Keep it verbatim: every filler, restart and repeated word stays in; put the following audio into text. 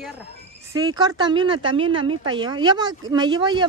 Sí, córtame una también a mí para llevar. Yo me llevo a llevar.